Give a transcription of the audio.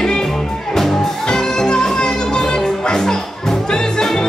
Out of the doorway, the bullets whistle to the sound of